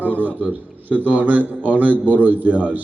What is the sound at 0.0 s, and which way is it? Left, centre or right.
A man's voice, right.